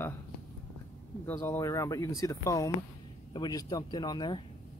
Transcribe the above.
It goes all the way around, but you can see the foam that we just dumped in on there.